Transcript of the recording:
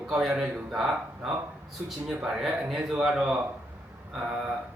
ကောက်ရတဲ့လူကနော်ဆုချီးမြှင့်ပါတယ်အနည်းဆုံးကတော့အာ။